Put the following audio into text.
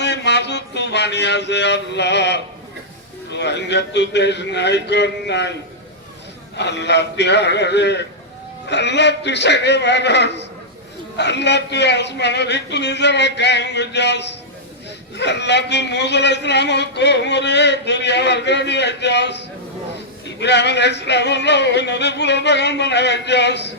Masottú faní asé Allah. Ruáingattú dec nai, gór nai. Allah, tui añáráre, Allah, tui saile faros. Allah, tui asmanor ikku nizam kaim goijjós. Allah, tui Musa aláihis salamor koumore doriya far gorí di faijjós. Ibrahim aláihis salamor oinore fulor bagan banai faijjós.